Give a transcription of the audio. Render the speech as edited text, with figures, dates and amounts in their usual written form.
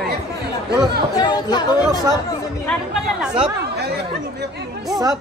Lo to ro sap. Sap. Sap.